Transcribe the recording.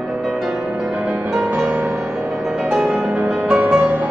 (no speech)